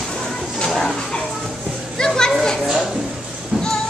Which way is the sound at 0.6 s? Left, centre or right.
Centre.